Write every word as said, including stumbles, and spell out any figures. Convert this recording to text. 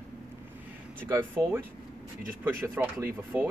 To go forward, you just push your throttle lever forward.